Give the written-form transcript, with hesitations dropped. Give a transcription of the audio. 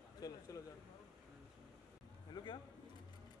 चलो चलो जाओ। हेलो क्या?